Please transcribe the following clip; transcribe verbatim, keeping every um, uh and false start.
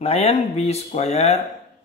Nine b square.